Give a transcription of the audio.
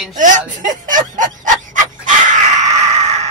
Darling.